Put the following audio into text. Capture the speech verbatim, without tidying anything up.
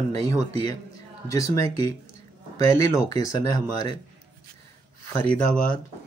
नहीं होती है, जिसमें कि पहली लोकेशन है हमारे फरीदाबाद।